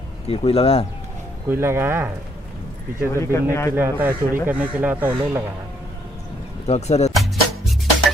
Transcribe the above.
कि कोई लगाया? कोई लगाया है, पीछे से बीनने के लिए आता है, चोरी करने के लिए आता है, वो लोग लगाया। तो अक्सर।